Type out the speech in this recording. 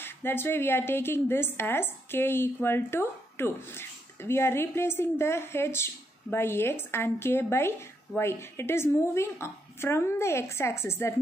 That's why we are taking this as k equal to 2. We are replacing the h by x and k by y. It is moving from the x-axis. That